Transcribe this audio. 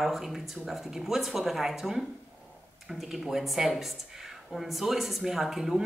Auch in Bezug auf die Geburtsvorbereitung und die Geburt selbst. Und so ist es mir halt gelungen,